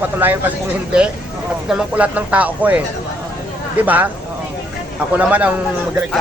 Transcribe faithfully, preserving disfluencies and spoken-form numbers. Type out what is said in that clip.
Patunayan kasi kung hindi, at tinanong ko lahat ng tao ko eh. Di ba? Ako naman ang magreklamo.